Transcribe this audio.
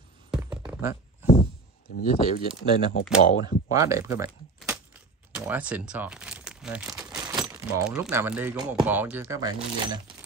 Đó. Thì mình giới thiệu vậy. Đây là một bộ nè, quá đẹp các bạn, quá xịn sò. Đây, bộ lúc nào mình đi cũng một bộ cho các bạn như vậy nè.